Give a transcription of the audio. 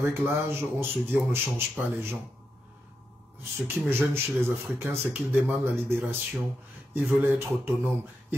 Avec l'âge, on se dit on ne change pas les gens. Ce qui me gêne chez les Africains, c'est qu'ils demandent la libération. Ils veulent être autonomes.